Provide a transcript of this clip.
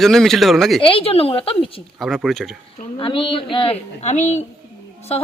জন্যই মিছিলটা হলো নাকি? এই জন্য মূলত মিছিল। আপনার পরিচয়টা? আমি।